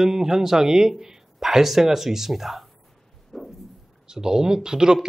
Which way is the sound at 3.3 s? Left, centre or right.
Centre.